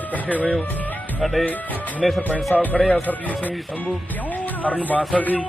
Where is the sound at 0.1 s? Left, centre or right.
Left.